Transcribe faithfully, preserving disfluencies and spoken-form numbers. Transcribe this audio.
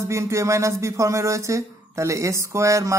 B into A minus B ফর্মে রয়েছে। তাহলে এ স্কোয়ার।